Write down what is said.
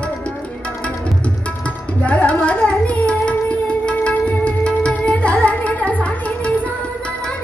(no speech)